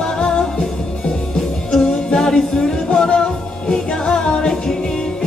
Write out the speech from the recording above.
うんざりするほど苦い君。